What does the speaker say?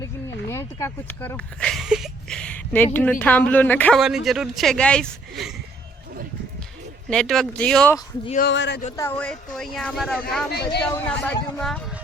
लेकिन ये नेट का कुछ करो. નેટનું થાંભલો નખાવાની જરૂર છે ગાઈસ. નેટવર્ક જીઓ, જીઓ વાળા જોતા હોય તો અહીંયા અમારા ગામ ભચાઉના બાજુમાં.